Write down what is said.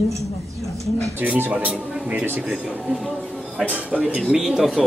12時までにメールしてくれって言われて。はい、スパゲティミートソ。